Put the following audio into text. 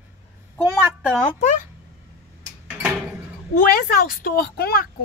Com a tampa, o exaustor com a